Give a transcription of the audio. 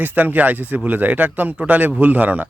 পাকিস্তানকে আইসিসি ভুলে যায়, এটা একদম টোটালি ভুল ধারণা।